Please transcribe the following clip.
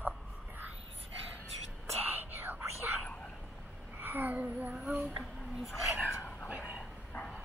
Guys, today we are. Hello guys. Okay na, okay na.